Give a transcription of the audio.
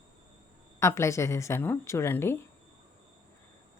Apply చేసేసాను చూడండి.